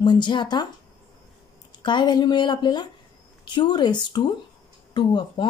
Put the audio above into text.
म्हणजे आता काय व्हॅल्यू मिळेल आपल्याला? Q raise to two upon.